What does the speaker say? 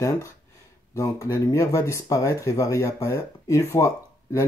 Donc la lumière va disparaître et va réapparaître. Une fois la